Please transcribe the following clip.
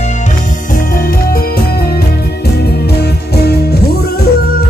(no speech)